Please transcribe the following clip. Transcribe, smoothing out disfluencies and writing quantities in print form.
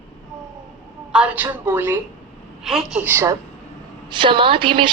अर्जुन बोले, हे केशव, समाधि में।